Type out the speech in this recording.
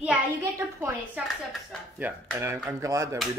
Yeah, you get the point. It sucks up stuff. Yeah, and I'm glad that we